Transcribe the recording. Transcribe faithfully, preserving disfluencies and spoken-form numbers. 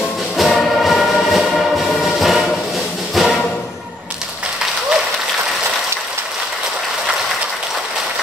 (no speech)